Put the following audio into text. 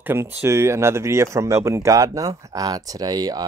Welcome to another video from Melbourne Gardener. Today